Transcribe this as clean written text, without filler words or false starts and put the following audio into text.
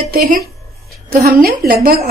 लेते हैं। तो हमने लगभग